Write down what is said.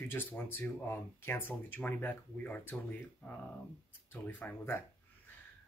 You just want to cancel and get your money back, we are totally fine with that.